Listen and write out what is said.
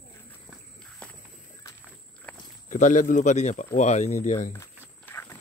Kita lihat dulu padinya, Pak. Wah, ini dia.